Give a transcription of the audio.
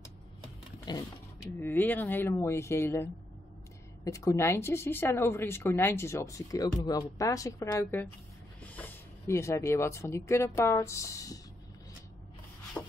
En weer een hele mooie gele. Met konijntjes. Hier staan overigens konijntjes op. Dus die kun je ook nog wel voor Pasen gebruiken. Hier zijn weer wat van die cut-aparts.